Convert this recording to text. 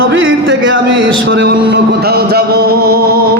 নবীর থেকে আমি সরে অন্য কোথাও যাব।